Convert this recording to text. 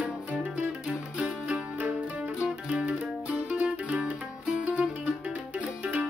(no speech)